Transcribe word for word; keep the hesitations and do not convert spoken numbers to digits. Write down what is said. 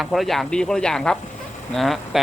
คนละอย่างดีคนละอย่างครับนะฮะแต่